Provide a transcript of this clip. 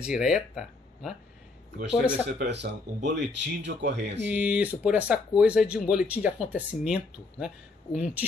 Direta, né? Gostei dessa expressão, um boletim de ocorrência. Isso, por essa coisa de um boletim de acontecimento, né? Um